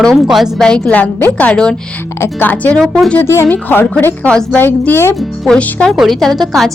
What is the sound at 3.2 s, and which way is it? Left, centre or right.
Speech, left.